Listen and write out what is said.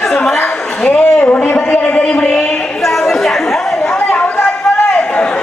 ஏய், உன்னை பத்தி எனக்கு தெரியுமே.